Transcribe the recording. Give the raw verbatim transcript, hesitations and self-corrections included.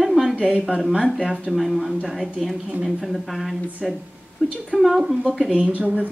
Then one day, about a month after my mom died, Dan came in from the barn and said, "Would you come out and look at Angel with